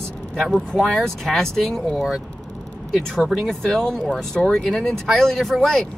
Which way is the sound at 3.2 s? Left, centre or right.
Centre.